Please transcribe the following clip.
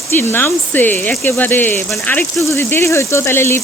নামছে একেবারে, মানে আরেকটু যদি দেরি হইতো তাহলে লিফট।